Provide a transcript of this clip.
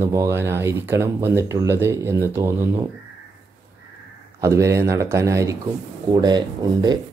പോകാനായിരിക്കണം വന്നിട്ടുള്ളത് എന്ന് തോന്നുന്നു. അതുവരെ നടക്കാനായിരിക്കും. കൂടെ ഉണ്ട്.